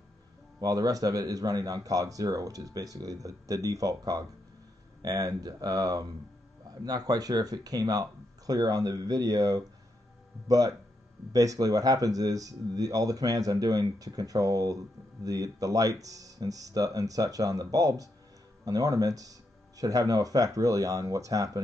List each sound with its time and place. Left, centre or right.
0.6 s speech: right